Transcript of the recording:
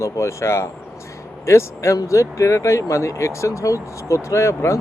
পয়সা। SMJ টেরাটাই money exchange house, Kothraya branch.